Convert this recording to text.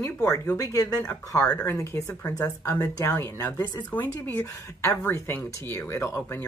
When you board, you'll be given a card, or in the case of Princess, a medallion. Now, this is going to be everything to you. It'll open your